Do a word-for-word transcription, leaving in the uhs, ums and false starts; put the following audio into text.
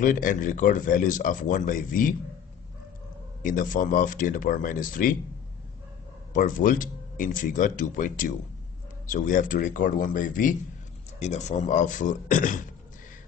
And record values of one by V in the form of ten to the power minus three per volt in figure two point two. So we have to record one by V in the form of uh,